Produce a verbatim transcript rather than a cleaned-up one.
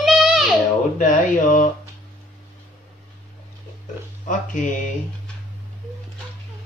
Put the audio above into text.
Ya udah, ayo. Oke.